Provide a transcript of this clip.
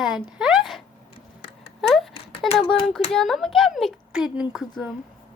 Ha? Ha? Sen babanın kucağına mı gelmek istedin kuzum?